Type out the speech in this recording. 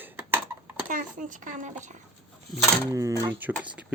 Bir tanesini çıkarmaya başardım. Çok eski.